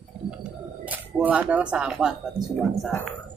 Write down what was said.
Bola adalah sahabat kata Subansa.